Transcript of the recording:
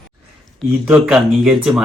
ഇതൊക്കെ അംഗീകരിച്ച്.